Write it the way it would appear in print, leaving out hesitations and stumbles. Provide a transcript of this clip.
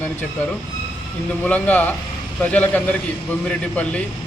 అని చెప్పారు. ఇందు మూలంగా ప్రజలకందరికీ బొమ్మిరెడ్డిపల్లి,